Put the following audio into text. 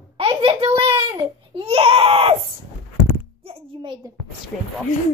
Exit to win! Yes! You made the screen fall.